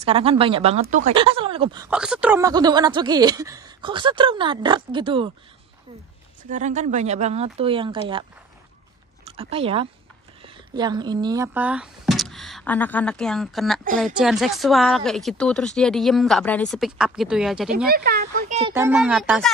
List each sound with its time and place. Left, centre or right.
0.0 s speech: centre
6.5 s speech: centre
9.2 s speech: centre
17.8 s speech: right
18.7 s speech: centre